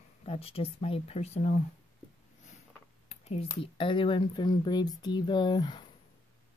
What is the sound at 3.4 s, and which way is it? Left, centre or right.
Speech, centre.